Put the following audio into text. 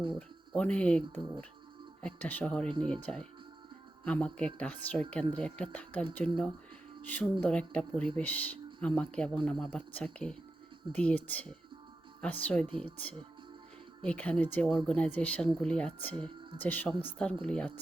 অনেক দূর একটা শহরে নিয়ে যায়। আমাকে একটা আশ্রয় কেন্দ্রে একটা থাকার জন্য সুন্দর একটা পরিবেশ আমাকে এবং আমার বাচ্চাকে দিয়েছে, আশ্রয় দিয়েছে। এখানে যে অর্গানাইজেশনগুলি আছে, যে সংস্থানগুলি আছে।